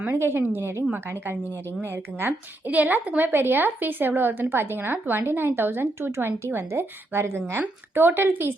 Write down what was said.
Communication engineering, mechanical இன்ஜினியரிங்னு இருக்குங்க. இது எல்லாத்துக்குமே per year fees எவ்வளோ வருதுன்னு பார்த்தீங்கன்னா 29,220 வந்து வருதுங்க. Total fees.